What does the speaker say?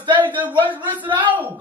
Stay, just rinse it out.